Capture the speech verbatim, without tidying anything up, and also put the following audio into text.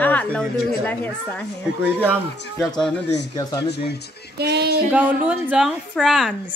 A lo du hi la he sa he. Koi di ham kya cha na ding kya sa na ding. Gaulun Jong France.